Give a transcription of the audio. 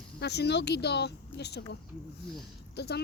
Znaczy nogi do, wiesz czego? Do.